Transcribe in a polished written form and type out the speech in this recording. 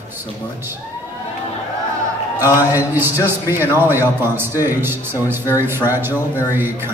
So much. And it's just me and Ollie up on stage, so it's very fragile, very kind.